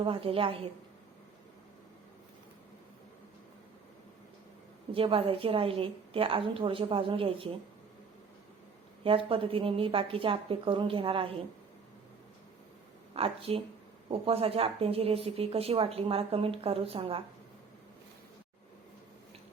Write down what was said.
भाजलेले आहेत. जे भाजायचे राहिले ते अजून थोडेसे भाजून घ्यायचे. याच पद्धतीने मी बाकीचे आप्पे करून घेणार आहे. आजची उपवासाच्या आप्प्यांची रेसिपी कशी वाटली मला कमेंट करून सांगा.